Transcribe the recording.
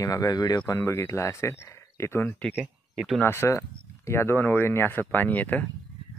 मग व्हिडिओ पण बघितला असेल इथून, ठीक आहे. इथून असं या दोन ओळींनी असं पाणी येतं.